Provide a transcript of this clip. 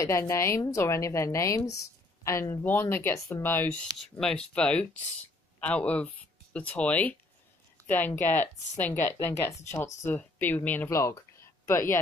Their names or any of their names, and one that gets the most votes out of the toy then gets a chance to be with me in a vlog. But yeah,